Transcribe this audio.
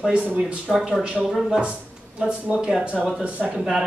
Place that we instruct our children. Let's look at what the Second Vatican